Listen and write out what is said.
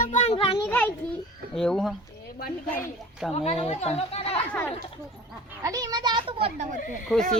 બાંધવાની રહી હતી. એવું હા, તમે અલી એમાં જ આવતું બોલ. ખુશી.